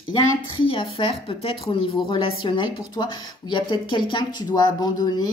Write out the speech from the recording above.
Il y a un tri à faire peut-être au niveau relationnel pour toi, où il y a peut-être quelqu'un que tu dois abandonner.